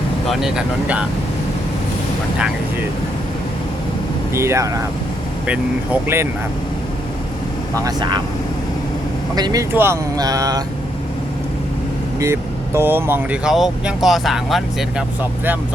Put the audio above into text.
ตอนนี้ถนนกะ ค่อนข้างที่ ดีแล้วนะครับ เป็น6เลนนะครับ ฝั่งละ3มันก็จะมีช่วง บีบโตหมองที่เขายังก่อสร้างวันเสร็จครับสอบแซม